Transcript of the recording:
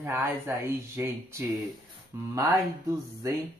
Reais aí, gente. Mais 200.